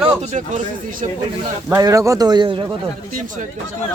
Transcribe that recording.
ভাই ওটা কত? ওটা কত? 300।